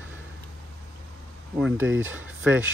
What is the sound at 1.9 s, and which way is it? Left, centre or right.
Speech, right.